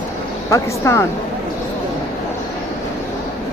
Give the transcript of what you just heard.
Pakistan.